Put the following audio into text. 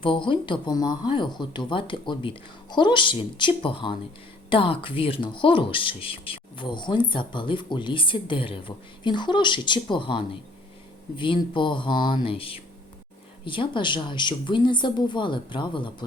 Вогонь допомагає готувати обід. Хороший він чи поганий? Так, вірно, хороший. Вогонь запалив у лісі дерево. Він хороший чи поганий? Він поганий. Я бажаю, щоб ви не забували правила.